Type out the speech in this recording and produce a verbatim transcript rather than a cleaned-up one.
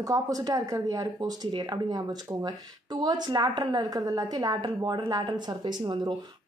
அதுக்கு ஆப்போசிட்டாக இருக்கிறது யார்? போஸ்டீரியர் அப்படின்னு ஞாபகம் வச்சுக்கோங்க. டுவர்ட்ஸ் லேட்ரலில் இருக்கிறது எல்லாத்தையும் lateral border, lateral சர்ஃபேஸ்னு வந்துடும்.